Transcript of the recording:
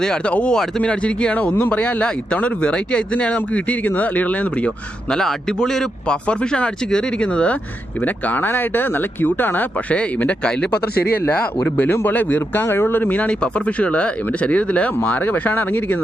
അടുത്ത മീൻ അടിച്ചിരിക്കുകയാണ്. ഒന്നും പറയാനില്ല, ഇത്തവണ ഒരു വെറൈറ്റി ആയി തന്നെയാണ് നമുക്ക് കിട്ടിയിരിക്കുന്നത്. ലീഡർ ലൈൻ പിടിക്കും. നല്ല അടിപൊളി ഒരു പഫർ ഫിഷാണ് അടിച്ച് കയറിയിരിക്കുന്നത്. ഇവനെ കാണാനായിട്ട് നല്ല ക്യൂട്ടാണ്, പക്ഷേ ഇവന്റെ കയ്യിൽ പത്രം ശരിയല്ല. ഒരു ബലൂൺ പോലെ വീർക്കാൻ കഴിവുള്ള ഒരു മീനാണ് ഈ പഫർ ഫിഷുകൾ. ഇവന്റെ ശരീരത്തിൽ മാരക വിഷമാണ് ഇറങ്ങിയിരിക്കുന്നത്.